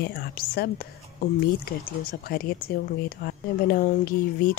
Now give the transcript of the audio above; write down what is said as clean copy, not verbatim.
आप सब? उम्मीद करती हूँ सब खैरियत से होंगे। तो आज मैं बनाऊँगी वीट।